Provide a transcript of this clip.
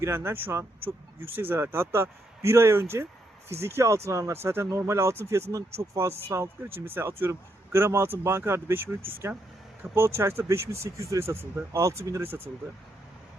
Girenler şu an çok yüksek zararda. Hatta bir ay önce fiziki altın alanlar zaten normal altın fiyatından çok fazlasını aldıkları için, mesela atıyorum gram altın bankalarda 5300 iken kapalı çarşıda 5800 liraya satıldı. 6000 liraya satıldı.